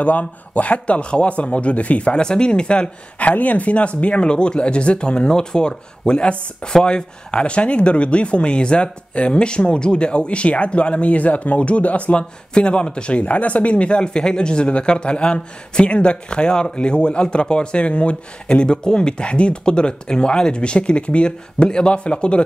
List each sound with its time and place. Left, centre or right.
0.0 s a man's voice: left
2.1 s speech: left
3.2 s speech: left